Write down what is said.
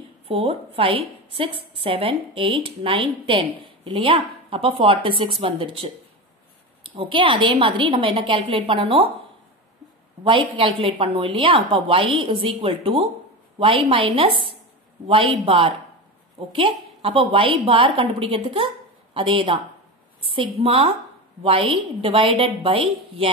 4, 5, 6, 7, 8, 9, 10 இல்லையா? அப்போ 46 வந்துருச்சு. ஓகே, அதே மாதிரி நம்ம என்ன கால்குலேட் பண்ணணும்? Y calculate பண்ணணும் இல்லையா? அப்போ y is equal to y minus y bar. Okay, அப்போ y bar கண்டுபிடிக்கிறதுக்கு அதே தான், sigma y divided by n.